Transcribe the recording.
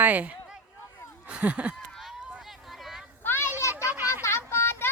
ไปเรียนจบ ม.3 ก่อนเด้